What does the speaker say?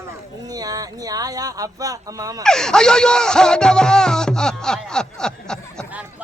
நீ ஆயா, அப்பா, மாமா. ஐயோ ஆண்டவா. நான்.